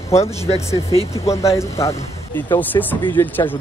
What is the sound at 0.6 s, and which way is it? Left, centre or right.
Speech, centre.